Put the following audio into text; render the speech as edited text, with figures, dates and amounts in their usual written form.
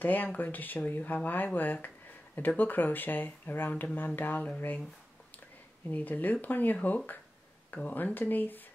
Today I'm going to show you how I work a double crochet around a mandala ring. You need a loop on your hook, go underneath